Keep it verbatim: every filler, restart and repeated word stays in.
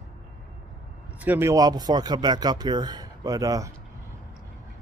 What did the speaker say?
It's gonna be a while before I come back up here, but uh,